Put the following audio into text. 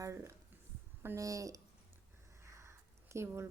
আর মানে কী বলবো।